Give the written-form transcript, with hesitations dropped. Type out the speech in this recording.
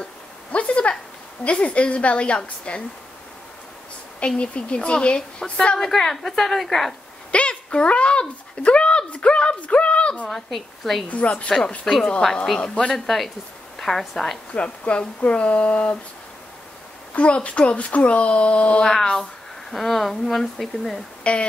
What's this about? This is Isabella Youngston. And if you can see here. What's that on the ground? What's that on the ground? There's grubs! Grubs, grubs, grubs! Oh, I think fleas. Grubs, grubs, but the fleas are quite big. What are those? Just parasites. Grub, grub, grubs. Grubs, grubs, grubs. Wow. Oh, I wouldn't want to sleep in there.